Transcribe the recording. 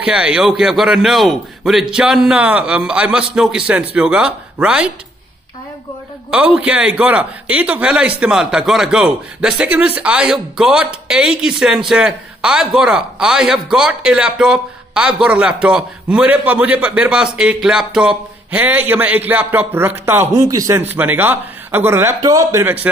Okay, I've got to know. मुझे जानना, I must know की सेंस में होगा, right? I have got a good. Okay, gotta. ये तो पहला इस्तेमाल था, gotta go. The second is I have got a की सेंस है. I have got a laptop. I've got a laptop. मेरे पास एक लैपटॉप है या मैं एक लैपटॉप रखता हूं की सेंस बनेगा. I've got a laptop, मेरे पास।